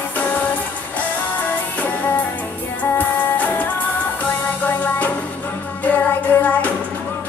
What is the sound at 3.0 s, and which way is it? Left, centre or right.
Music, left.